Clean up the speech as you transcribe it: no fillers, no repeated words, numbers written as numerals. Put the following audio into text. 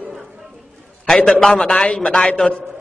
ហើយទឹកដោះម្ដាយ ម្ដាយទៅ។